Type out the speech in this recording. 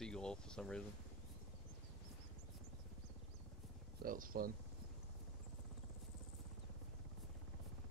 Seagull for some reason. That was fun.